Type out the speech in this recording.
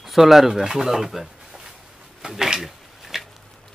16 रुपये। 16 रुपये। देखिए।